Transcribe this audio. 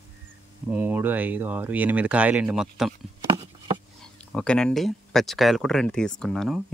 3, 5, 6, 8 కాయలండి మొత్తం. ఓకేనండి. పచ్చికాయలు కూడా 2 తీసుకున్నాను.